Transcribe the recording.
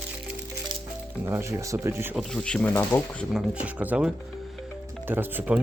Na razie je sobie dziś odrzucimy na bok, żeby nam nie przeszkadzały. I teraz przypomnijmy.